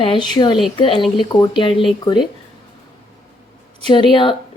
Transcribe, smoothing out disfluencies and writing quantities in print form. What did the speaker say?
പാഷ്യോയിലേക്ക് അല്ലെങ്കിൽ കോർട്ട്യാർഡിലേക്കൊരു ചെറിയ